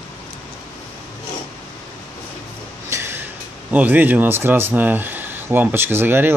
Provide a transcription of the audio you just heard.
Вот видите, у нас красная лампочка загорелась.